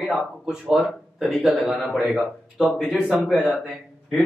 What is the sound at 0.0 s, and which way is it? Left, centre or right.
A man's voice, centre.